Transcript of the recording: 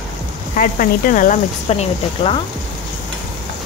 Add பண்ணிவிட்டு நல்லா mix பண்ணி விட்டுக்கலாம்.